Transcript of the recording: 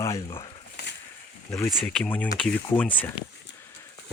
Реально. Дивіться, які манюнькі віконця.